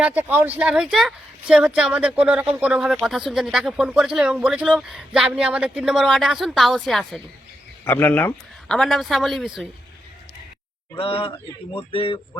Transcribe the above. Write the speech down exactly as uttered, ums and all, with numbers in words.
হচ্ছে কাউন্সিলর হয়েছে, সে হচ্ছে আমাদের কোনো রকম কোনোভাবে কথা শুনছেনি। তাকে ফোন করেছিলাম এবং বলেছিলাম যে আপনি আমাদের তিন নম্বর ওয়ার্ডে আসুন, তাও সে আসেনি। আপনার নাম? আমার নাম শ্যামলী বিশুই। আমরা ইতিমধ্যে।